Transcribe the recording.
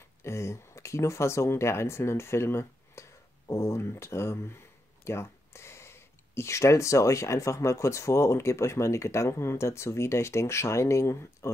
Kinofassungen der einzelnen Filme. Und ja, ich stelle es euch einfach mal kurz vor und gebe euch meine Gedanken dazu wieder. Ich denke, Shining.